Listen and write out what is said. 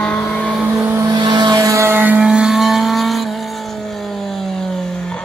(no speech)